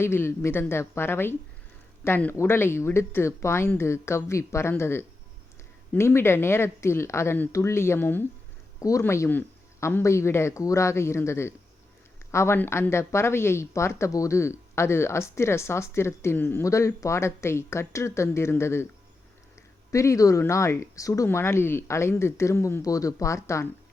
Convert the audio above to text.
தொலைவில் மிதந்த பறவை தன் உடலை விடுத்துப் பாய்ந்து கவ்விப் பறந்தது. நிமிட நேரத்தில் அதன் துல்லியமும் கூர்மையும் அம்பைவிடக் கூராக இருந்தது. அவன் அந்தப் பறவையைப் பார்த்தபோது அது அஸ்திர சாஸ்திரத்தின் முதல் பாடத்தைக் கற்றுத் தந்திருந்தது. பிறிதொரு நாள் சுடுமணலில் அலைந்து திரும்பும்போது பார்த்தான்.